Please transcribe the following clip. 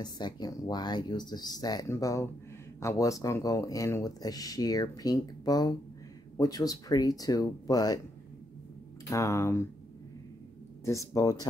A second why I used a satin bow. I was going to go in with a sheer pink bow, which was pretty too, but this bow tie.